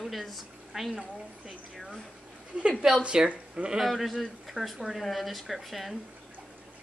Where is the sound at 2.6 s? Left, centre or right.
Right.